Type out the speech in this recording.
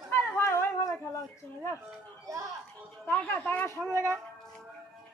আরে ভাই, ওইভাবে খেলা হচ্ছে না, টাকা টাকা সামনে দেখা।